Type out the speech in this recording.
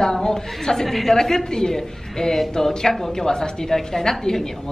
談をさせていただくっていう、企画を今日はさせていただきたいなっていうふうに思